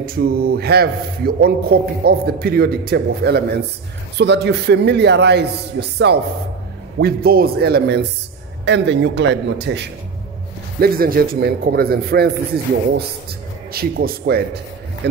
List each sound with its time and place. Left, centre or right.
0.0 s a man's voice: right
13.7 s a man's voice: right